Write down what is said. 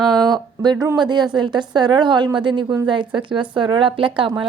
बेडरूममध्ये असेल तर सरळ हॉलमध्ये निघून जायचं किंवा सरळ आपल्या कामाला.